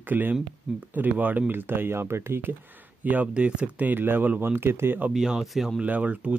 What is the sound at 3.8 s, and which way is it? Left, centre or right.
Speech, right.